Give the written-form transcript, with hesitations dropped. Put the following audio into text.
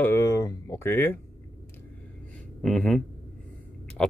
Okay. Mhm.